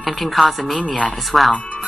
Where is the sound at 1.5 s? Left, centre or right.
Left.